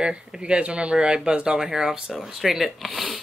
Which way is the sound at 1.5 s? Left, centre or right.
Centre.